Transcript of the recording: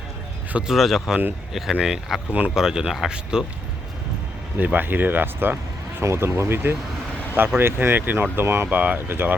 শত্রুরা যখন এখানে আক্রমণ করার জন্য আসতো, এই বাহিরের রাস্তা সমতল ভূমিতে, তারপরে এখানে একটি নর্দমা বা একটা।